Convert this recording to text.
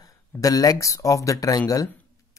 The legs of the triangle.